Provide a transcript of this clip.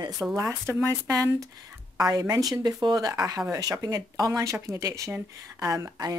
It's the last of my spend. I mentioned before that I have a online shopping addiction. I